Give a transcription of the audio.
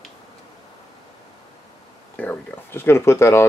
There we go. Just going to put that on.